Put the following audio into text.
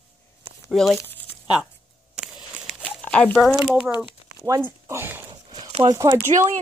Really? How? I burn him over 1 quadrillion.